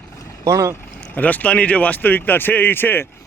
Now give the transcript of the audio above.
પણ રસ્તાની જે વાસ્તવિકતા છે એ છે.